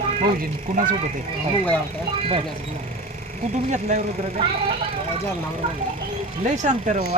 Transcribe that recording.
भाऊजी कुणासोबत आहे? मुंबई. बर, कुठून घेतलाय रुद्र काय? जालना. लय शांत राव.